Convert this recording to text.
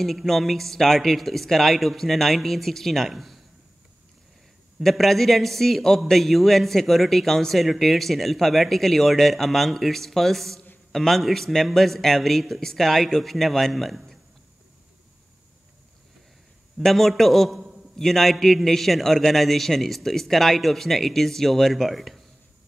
In economics started? तो इसका right option है 1969। The presidency of the UN Security Council rotates in alphabetical order among its members every, तो इसका right option है 1 month. The motto of United Nation Organization is, तो इसका right option है it is your world.